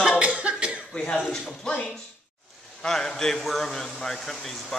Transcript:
We have these complaints. Hi, I'm Dave Wareham, and my company's